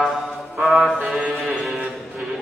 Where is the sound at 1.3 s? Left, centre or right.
Centre.